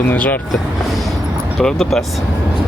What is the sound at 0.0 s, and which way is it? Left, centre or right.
Speech, left.